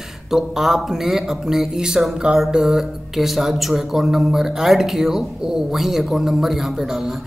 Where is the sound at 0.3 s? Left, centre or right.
Centre.